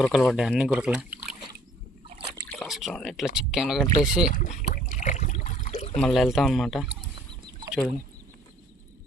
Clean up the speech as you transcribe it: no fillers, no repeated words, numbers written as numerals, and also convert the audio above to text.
గురకలు పడ్డాయి, అన్ని గురకలే. First round ఇట్లా చికెన్లో కట్టేసి మళ్ళీ వెళ్తాం అనమాట. చూడండి.